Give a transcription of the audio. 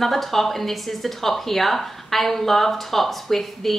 Another top, and this is the top here. I love tops with the